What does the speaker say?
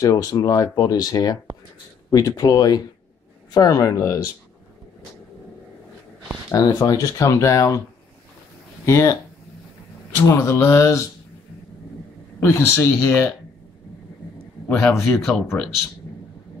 Still some live bodies here. We deploy pheromone lures. And if I just come down here to one of the lures, we can see here we have a few culprits.